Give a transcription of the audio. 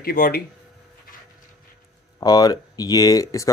की बॉडी और ये इसका।